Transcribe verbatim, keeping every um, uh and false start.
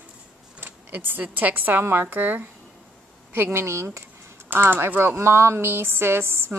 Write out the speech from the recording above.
It's the textile marker, pigment ink. Um, I wrote mom, me, sis,